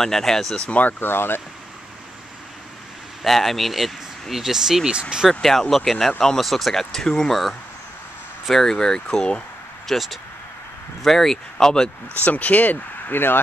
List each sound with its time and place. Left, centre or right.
0.0 s speech: centre
0.7 s speech: left
0.9 s speech: left
3.2 s speech: centre
5.4 s speech: centre
9.8 s speech: centre
12.3 s speech: left
13.1 s speech: left